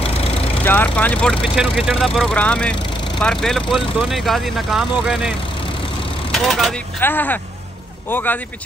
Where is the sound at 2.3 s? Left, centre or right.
Centre.